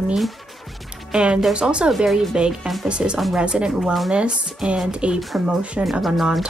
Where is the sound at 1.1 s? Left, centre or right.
Right.